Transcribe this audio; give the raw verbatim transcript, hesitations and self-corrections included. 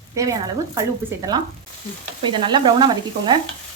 தேவையான அளவு கல் உப்பு சேர்த்தலாம். இப்போ இதை நல்லா ப்ரௌனாக வதக்கிக்கோங்க.